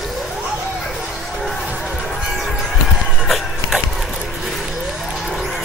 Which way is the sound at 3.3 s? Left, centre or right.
Centre.